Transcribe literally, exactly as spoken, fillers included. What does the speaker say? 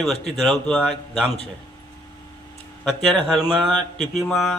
વસ્તી ધરાવતું આ ગામ છે. અત્યારે હાલમાં ટીપીમાં.